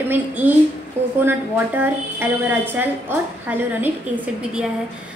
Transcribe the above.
Vitamin E, coconut water, aloe vera gel और hyaluronic acid भी दिया है।